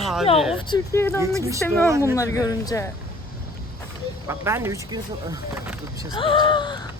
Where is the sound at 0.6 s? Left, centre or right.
Centre.